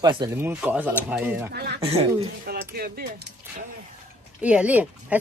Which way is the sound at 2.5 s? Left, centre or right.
Right.